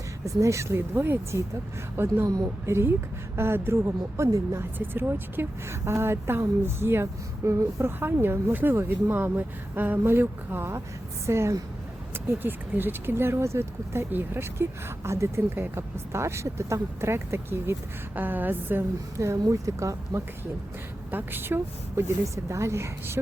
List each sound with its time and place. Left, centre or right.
0.3 s speech: right
19.1 s speech: right
21.1 s speech: right